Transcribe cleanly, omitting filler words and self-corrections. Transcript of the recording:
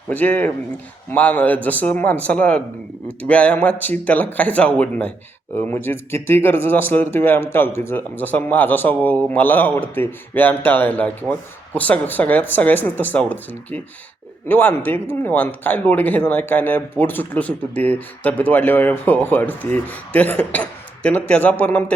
म्हणजे जसं माणसाला व्यायामाची त्याला काहीच आवड नाही. म्हणजे किती गरजेचं असलं तर ते व्यायाम टाळते. जसा माझा स्वभाव मला आवडते व्यायाम टाळायला किंवा सगळ्यासनी तसं आवडत असेल की निवांत, एकदम निवांत, काय लोड घ्यायचं नाही, काय नाही. पोट सुटलं सुटू दे, तब्येत वाढल्या वाढते, त्यानं त्याचा परिणाम.